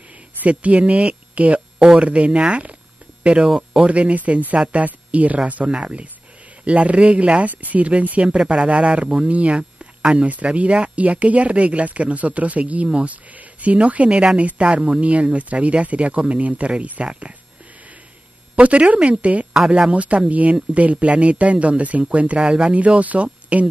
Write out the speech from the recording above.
Se tiene que ordenar, pero órdenes sensatas y razonables. Las reglas sirven siempre para dar armonía a nuestra vida y aquellas reglas que nosotros seguimos, si no generan esta armonía en nuestra vida, sería conveniente revisarlas. Posteriormente, hablamos también del planeta en donde se encuentra el vanidoso, en